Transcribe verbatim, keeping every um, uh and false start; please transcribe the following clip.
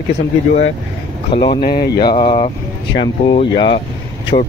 किस्म की जो है खिलौने या शैम्पू या छोटे।